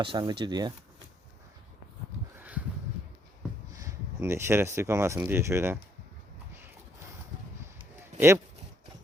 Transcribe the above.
Başlangıcı diye. Şimdi şerefsizlik olmasın diye şöyle. Ev.